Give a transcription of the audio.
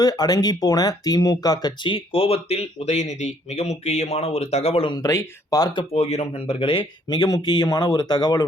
அடங்கி போன திமுக கட்சி கோபத்தில் உதயநிதி. மிக முக்கியமான ஒரு தகவல் ஒன்றை பார்க்க போகிறோம் நண்பர்களே. மிக முக்கியமான ஒரு தகவல்.